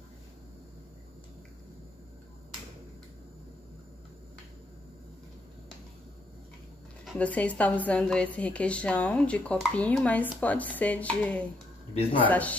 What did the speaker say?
Você está usando esse requeijão de copinho, mas pode ser de bisnaga.